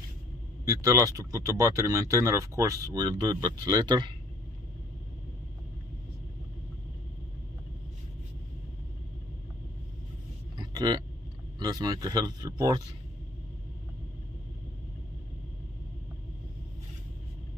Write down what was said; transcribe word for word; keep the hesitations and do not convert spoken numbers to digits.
It tells us to put a battery maintainer, of course we'll do it, but later. Okay, let's make a health report.